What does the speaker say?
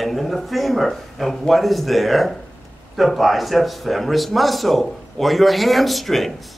And then the femur. And what is there? The biceps femoris muscle, or your hamstrings.